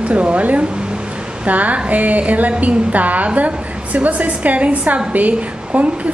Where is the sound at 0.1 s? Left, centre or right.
Right.